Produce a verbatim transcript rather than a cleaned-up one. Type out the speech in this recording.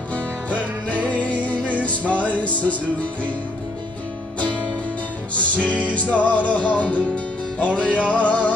Her name is my Suzuki. She's not a Honda or a Yamaha.